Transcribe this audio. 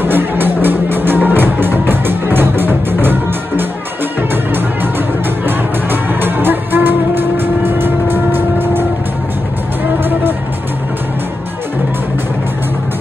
(no speech)